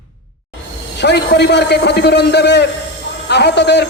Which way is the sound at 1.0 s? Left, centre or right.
Left.